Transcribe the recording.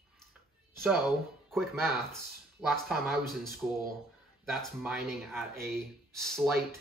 So, quick maths. Last time I was in school, that's mining at a slight